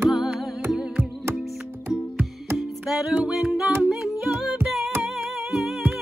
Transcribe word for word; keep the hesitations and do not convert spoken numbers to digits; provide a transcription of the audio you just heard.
Heart. It's better when I'm in your bed.